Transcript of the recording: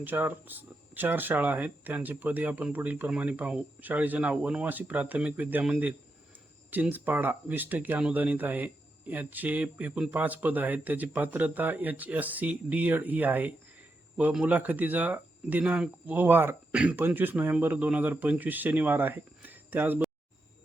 चार चार शाळा आहेत, त्यांचे पदे आपण पुढीलप्रमाणे पाहू. शाळेचे नाव वनवासी प्राथमिक विद्या मंदिर, चिंचपाडा, 20% अनुदानित आहे. याचे एकूण पाच पद आहेत. त्याची पात्रता HSC D.Ed ही आहे व मुलाखतीचा दिनांक व वार 25 नोव्हेंबर 2025 शनिवार आहे. त्याचबरोबर.